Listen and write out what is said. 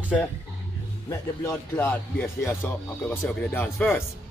Seh, mek di bloodclaat bass here so, I go circle di dance first.